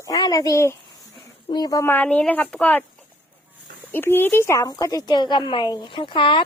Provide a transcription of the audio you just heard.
5 นาที มีประมาณนี้นะครับ ก็ EP ที่ 3ก็จะเจอกันใหม่นะครับ